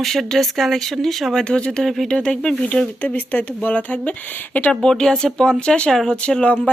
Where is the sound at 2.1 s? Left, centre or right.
Centre.